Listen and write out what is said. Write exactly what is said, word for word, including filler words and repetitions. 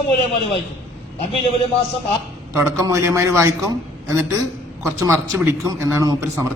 മൂല്യമാര് വായിക്കും. റബീഉൽ അവ്വൽ മാസം. തുടക്കം മൂല്യമാര് വായിക്കും, എന്നിട്ട് കുറച്ച് മറച്ചു പിടിക്കും എന്നാണ് മൂപ്പര് സമർത്ഥിക്കുന്നത്.